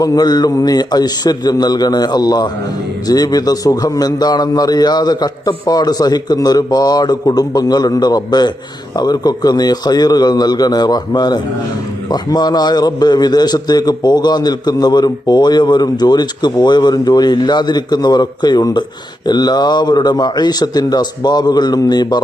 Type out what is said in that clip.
കുടുംബങ്ങളിലും നീ ഐശ്വര്യം നൽകണേ അല്ലാ. ജീവിത സുഖം എന്താണെന്നറിയാതെ കഷ്ടപ്പാട് സഹിക്കുന്ന ഒരുപാട് കുടുംബങ്ങളുണ്ട് റബ്ബേ. അവർക്കൊക്കെ നീ ഖൈറുകൾ നൽകണേ റഹ്മാനെ. റഹ്മാനായ റബ്ബെ, വിദേശത്തേക്ക് പോകാൻ നിൽക്കുന്നവരും പോയവരും ജോലിക്ക് പോയവരും ജോലി ഇല്ലാതിരിക്കുന്നവരൊക്കെയുണ്ട്. എല്ലാവരുടെ മഈശത്തിന്റെ അസ്ബാബുകളിലും നീ.